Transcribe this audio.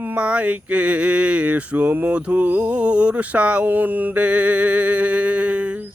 মাইকে সুমধুর সাউন্ডে।